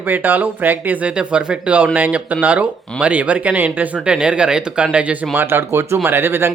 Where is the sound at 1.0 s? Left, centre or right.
Right.